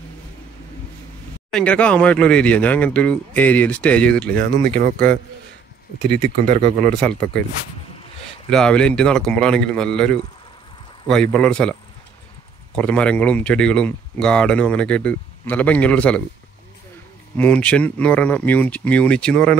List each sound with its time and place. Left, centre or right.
1.5 s speech: centre
6.0 s speech: centre
6.9 s speech: centre
8.5 s speech: centre
12.7 s speech: centre
17.4 s speech: centre